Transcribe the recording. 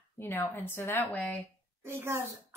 You know, and so that way. Because